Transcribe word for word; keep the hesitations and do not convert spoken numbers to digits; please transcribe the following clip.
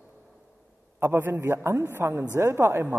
Aber wenn wir anfangen, selber einmal